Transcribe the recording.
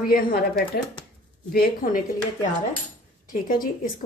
ये हमारा batter bake होने के लिए तैयार है। ठीक है जी, इसको।